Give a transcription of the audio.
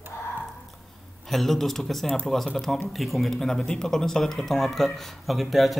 Hello दोस्तों, कैसे हैं आप लोग? आशा करता हूँ आप लोग ठीक होंगे। तो मेरा नाम है दीपक और मैं स्वागत करता हूँ आपका आपके प्यार।